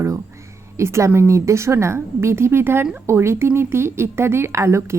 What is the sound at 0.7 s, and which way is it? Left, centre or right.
A woman's voice, right.